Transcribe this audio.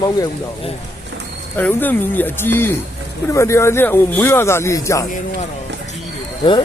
မောင်းခဲ့ဘူးလား။အဲဦးသိမြင်ကြီးအကြီးခုဒီမှာတရားနဲ့ဟိုမွေးရတာလေးကြာ ငယ်တော့ကတော့အကြီးတွေ ဟမ်။